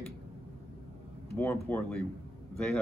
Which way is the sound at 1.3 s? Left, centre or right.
Centre.